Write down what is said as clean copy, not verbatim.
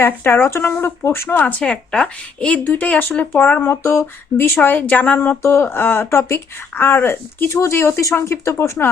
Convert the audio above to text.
একটা, রচনামূলক প্রশ্ন আছে একটা। এই দুইটাই আসলে পড়ার মতো বিষয়, জানার মতো টপিক। আর কিছু যে অতি সংক্ষিপ্ত প্রশ্ন।